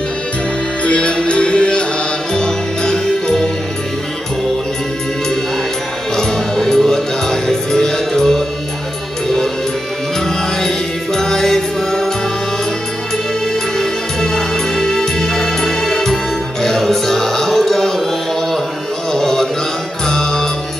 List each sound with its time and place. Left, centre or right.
0.8 s music: left
6.1 s music: centre
11.1 s music: centre
13.7 s music: centre
19.1 s music: centre
20.1 s mantra: centre